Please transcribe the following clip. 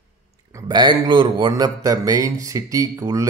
Bangalore one of the main சிட்டிக்கு உள்ள.